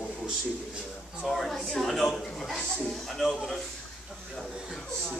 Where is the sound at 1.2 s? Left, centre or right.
Centre.